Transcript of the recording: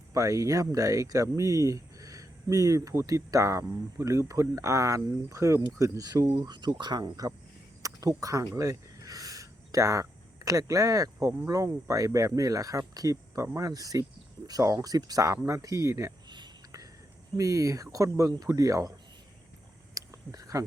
ไปยามใดก็มีผู้ติดตามหรือเพิ่นอ่านเพิ่มขึ้นสู่ซุครั้งครับ ทุกครั้งเลย จากแรกๆ ผมลงไปแบบนี้แหละครับ คลิปประมาณ 12 13 นาทีเนี่ย มีคนเบิ่งผู้เดียว ครั้ง